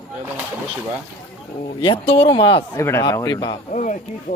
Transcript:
ও এত বড় মাছ, বাপরে বাপ।